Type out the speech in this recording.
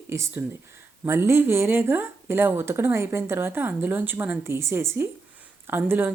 ఇస్తుంది. మళ్ళీ వేరేగా ఇలా ఉతకడం అయిపోయిన తర్వాత అందులోంచి మనం తీసేసి అందులో.